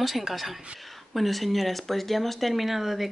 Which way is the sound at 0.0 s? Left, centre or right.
Centre.